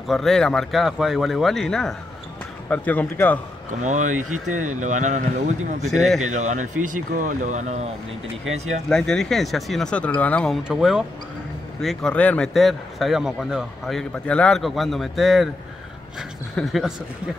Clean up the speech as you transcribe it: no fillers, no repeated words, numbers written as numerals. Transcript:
Correr, a marcar, jugar igual a igual y nada. Partido complicado. Como vos dijiste, lo ganaron en lo último. ¿Qué crees que lo ganó el físico? ¿Lo ganó la inteligencia? La inteligencia, sí, nosotros lo ganamos mucho huevo. Sí, correr, meter, sabíamos cuándo había que patear el arco, cuándo meter. Nervioso.